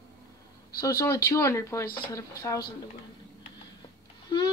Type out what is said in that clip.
So it's only 200 points instead of 1,000 to win.